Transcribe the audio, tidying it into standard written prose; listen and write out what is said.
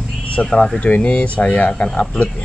Setelah video ini saya akan upload.